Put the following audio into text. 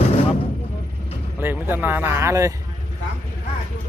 ครับ เหล็กมันจะหนาๆเลย 3.5